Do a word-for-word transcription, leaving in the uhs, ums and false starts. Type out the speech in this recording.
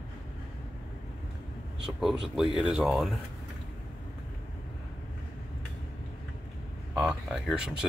Supposedly it is on. Ah, I hear some